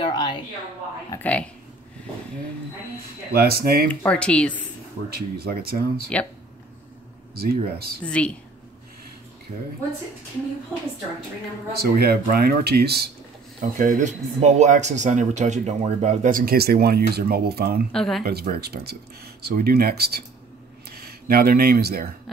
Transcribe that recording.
R-I. Okay. Last name? Ortiz. Ortiz, like it sounds? Yep. Z or S? Z. Okay. What's it? Can you pull his directory number up? So we have Brian Ortiz. Okay, this mobile access, I never touch it. Don't worry about it. That's in case they want to use their mobile phone. Okay. But it's very expensive. So we do next. Now their name is there.